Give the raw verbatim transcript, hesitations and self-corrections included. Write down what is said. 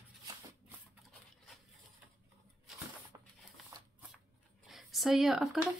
So yeah, I've got a